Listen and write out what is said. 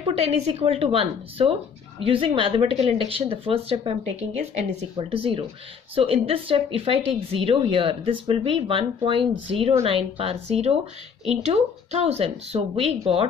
Put n is equal to 1. So using mathematical induction, the first step I am taking is n is equal to 0. So in this step, if I take 0 here, this will be 1.09 power 0 into 1000. So we got